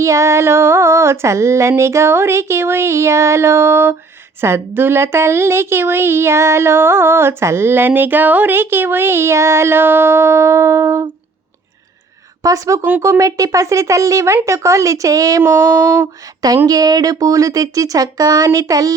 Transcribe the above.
ఉయ్యాలో చల్లని గౌరికి ఉయ్యాలో, సద్దుల తల్లికి ఉయ్యాలో చల్లని గౌరికి ఉయ్యాలో. పసుపు కుంకుమెట్టి పసిరి తల్లి వంట కొలిచేమో, తంగేడు పూలు తెచ్చి చక్కాని తల్లి.